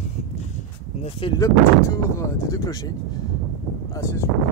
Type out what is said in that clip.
On a fait le petit tour des deux clochers. Ah, c'est